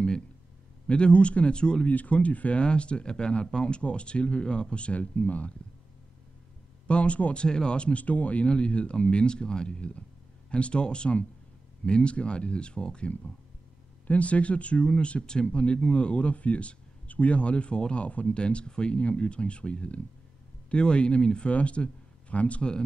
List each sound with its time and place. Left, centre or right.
0.8 s speech: left
1.9 s speech: left
2.6 s speech: left
6.9 s speech: left
7.4 s speech: left
8.0 s speech: left
8.5 s speech: left
14.0 s speech: left
21.5 s speech: left